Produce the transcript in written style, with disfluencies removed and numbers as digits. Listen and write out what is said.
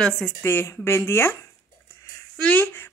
Los vendía. Y